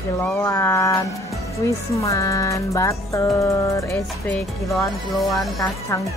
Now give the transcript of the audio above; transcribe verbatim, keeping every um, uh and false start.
Kiloan, Wisman, butter, S P kiloan-kiloan, kacang.